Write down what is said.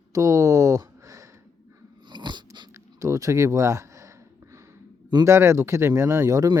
또 저기 뭐야, 응달에 놓게 되면은 여름에.